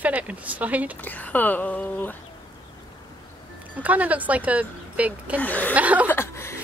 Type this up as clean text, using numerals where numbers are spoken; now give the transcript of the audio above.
Fit it inside. Oh. It kind of looks like a big Kinder Egg now.